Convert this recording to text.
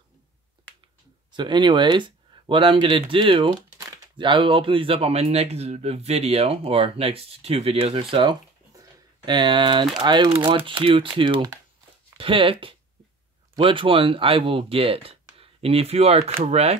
So anyways, what I'm going to do, I will open these up on my next video, or next two videos or so. And I want you to pick which one I will get. And if you are correct,